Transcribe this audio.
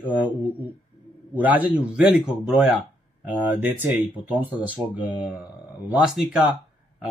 U rađanju velikog broja dece i potomstva za svog vlasnika.